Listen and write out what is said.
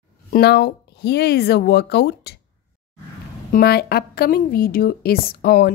Now here is a workout. My upcoming video is on.